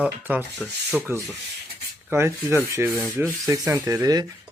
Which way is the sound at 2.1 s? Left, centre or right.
Right.